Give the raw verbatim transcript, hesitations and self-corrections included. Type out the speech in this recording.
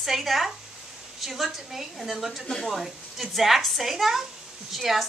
Say that? She looked at me and then looked at the boy. Did Zach say that? She asked.